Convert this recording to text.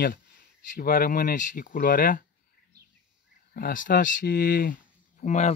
El. Și va rămâne și culoarea asta și mai.